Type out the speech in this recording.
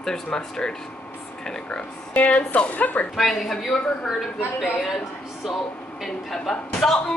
There's mustard. It's kind of gross. And salt and pepper. Miley, have you ever heard of the band Salt and Pepper? Salt and